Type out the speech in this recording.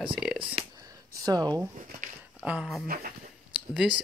Is. So, this